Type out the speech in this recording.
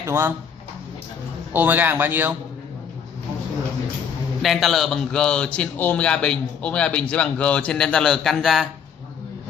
Đúng không? Omega bằng bao nhiêu? Delta L bằng G trên omega bình, omega bình sẽ bằng G trên delta L căn ra.